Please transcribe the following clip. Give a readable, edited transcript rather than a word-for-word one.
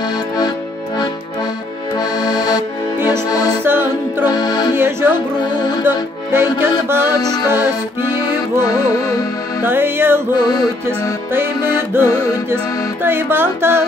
Iš pusantro miežio grūdo 5 bačkas pivo, tai elutis, tai midutis, tai balta.